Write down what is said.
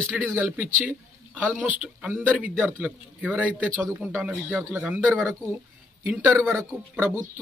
Facilities కల్పించి almost అందరి విద్యార్థులకు, ఎవరైతే చదువుకుంటున్న విద్యార్థులకు అందరి వరకు ఇంటర్ వరకు ప్రభుత్వ.